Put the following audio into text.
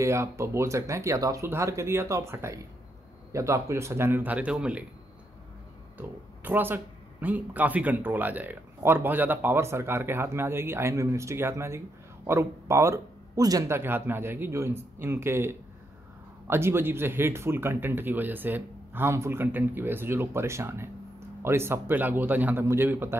आप बोल सकते हैं कि या तो आप सुधार करिए या तो आप हटाइए, या तो आपको जो सज़ा निर्धारित है वो मिलेगी। तो थोड़ा सा नहीं, काफ़ी कंट्रोल आ जाएगा और बहुत ज़्यादा पावर सरकार के हाथ में आ जाएगी, आईएनबी मिनिस्ट्री के हाथ में आ जाएगी, और पावर उस जनता के हाथ में आ जाएगी जो इनके अजीब अजीब से हेटफुल कंटेंट की वजह से, हार्मफुल कंटेंट की वजह से जो लोग परेशान हैं। और इस सब पे लागू होता है जहाँ तक मुझे भी पता है।